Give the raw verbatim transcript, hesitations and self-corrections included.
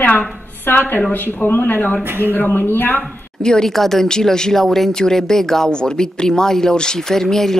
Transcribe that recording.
Satelor și comunelor din România. Viorica Dăncilă și Laurențiu Rebega au vorbit primarilor și fermierilor.